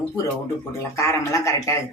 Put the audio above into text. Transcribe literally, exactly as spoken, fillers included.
உப்பு ரவுண்டு போட்டுக்கலாம். காரமெல்லாம் கரெக்டாக இருக்குது.